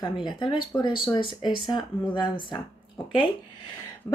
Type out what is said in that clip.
Familia. Tal vez por eso es esa mudanza, ¿ok?